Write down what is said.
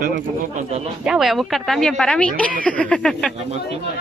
Ya voy a buscar también para mí.